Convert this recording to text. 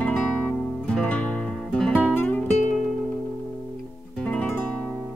(no speech)